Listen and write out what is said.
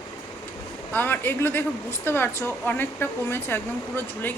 আমার এগুলো দেখে বুঝতে পারছো অনেকটা কমেছে, একদম পুরো ঝুলে।